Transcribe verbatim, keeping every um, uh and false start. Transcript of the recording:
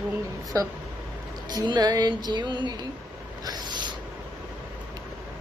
सब जीना है, जीऊंगी।